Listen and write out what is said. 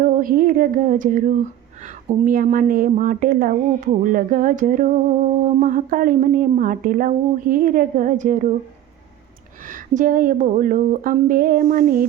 હીર ગજરો. ઉમિયા મને માટે લાવું ફૂલ ગજરો, મહાકાળી મને માટે લાવું હીર ગજરો. જય બોલો અંબે મને.